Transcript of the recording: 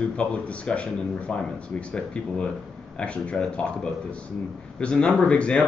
Public discussion and refinements. We expect people to actually try to talk about this. And there's a number of examples.